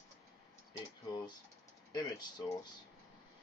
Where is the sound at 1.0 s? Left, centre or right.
Centre.